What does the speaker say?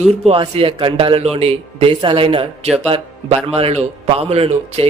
తూర్పు Asia ఖండాలలోని దేశాలైన Japan, బర్మాలలో పాములను